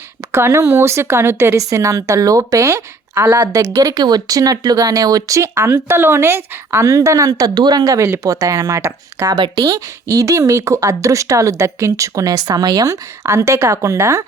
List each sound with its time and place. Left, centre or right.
0.3 s speech: right
5.4 s a woman's voice: right
6.8 s speech: right
7.9 s speech: right
9.3 s speech: right
13.2 s speech: right